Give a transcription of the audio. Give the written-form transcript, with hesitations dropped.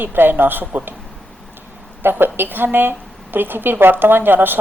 প্রায় 900 কোটি। দেখো, এখানে পৃথিবীর বর্তমান জনসংখ্যা।